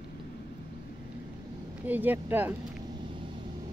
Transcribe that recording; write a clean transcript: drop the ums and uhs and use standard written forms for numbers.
এই যে একটা।